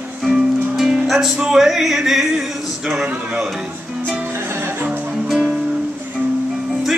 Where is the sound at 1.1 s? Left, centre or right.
Centre.